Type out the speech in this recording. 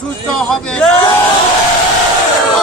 সুস্থ হবে।